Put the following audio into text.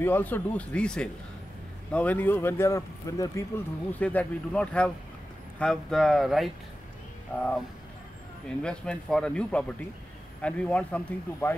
We also do resale. Now when there are people who say that we do not have the right investment for a new property and we want something to buy.